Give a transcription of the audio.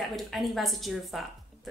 Get rid of any residue of that.